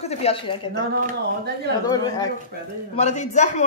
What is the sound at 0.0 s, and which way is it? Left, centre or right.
Speech, left.